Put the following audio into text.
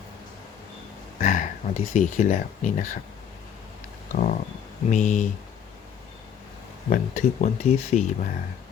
วันที่ 4 ขึ้นแล้วนี่นะครับ ก็มีบันทึกวันที่ 4 มา